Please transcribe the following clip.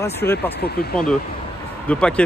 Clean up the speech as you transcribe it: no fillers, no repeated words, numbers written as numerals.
Rassuré par ce recrutement de Paquetá.